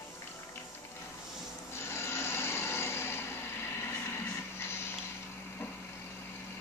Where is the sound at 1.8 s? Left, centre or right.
Left.